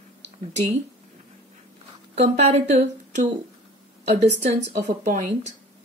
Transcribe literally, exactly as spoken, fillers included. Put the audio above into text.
D. Comparative to a distance of a point.